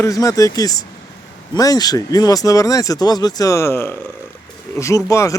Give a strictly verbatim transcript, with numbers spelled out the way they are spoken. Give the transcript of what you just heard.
Візьмете якийсь менший, він у вас навернеться, то у вас буде ця журба.